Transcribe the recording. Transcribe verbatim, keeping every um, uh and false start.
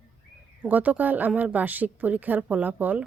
গতকাল আমার বার্ষিক পরীক্ষার ফলাফল।